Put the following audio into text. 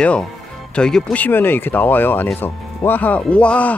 자, 이게 부시면은 이렇게 나와요, 안에서. 와하, 와.